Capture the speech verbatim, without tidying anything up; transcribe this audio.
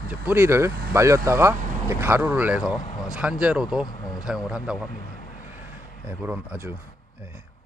이제 뿌리를 말렸다가 이제 가루를 내서 어, 산재로도 어, 사용을 한다고 합니다. 예, 그런 아주 예.